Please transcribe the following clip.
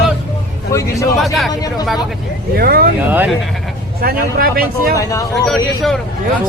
Pwede sa umaga, siyempre umaga kasi. Yun. Yun. Saan yung province niyo? Surigao del Sur. Yun.